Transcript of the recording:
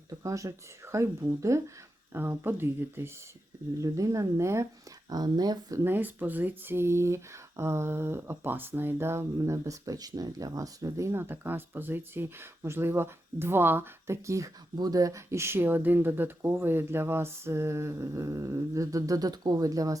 То кажуть, хай буде, подивитись. Людина не з позиції опасної, да, небезпечної для вас. Людина така з позиції, можливо, два таких буде іще один додатковий для вас.